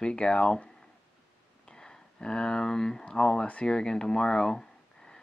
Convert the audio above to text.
Sweet gal. I'll see her again tomorrow.